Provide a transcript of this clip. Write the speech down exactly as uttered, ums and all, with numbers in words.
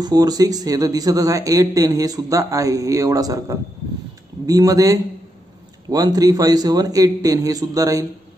Four six हे तर दिसतच आहे एट टेन हे सुद्धा आहे हे एवढा circle बीमध्ये one three five seven eight ten हे सुद्धा राहील.